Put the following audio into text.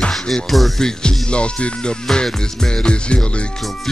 And Perfect G lost in the madness, mad as hell and confused.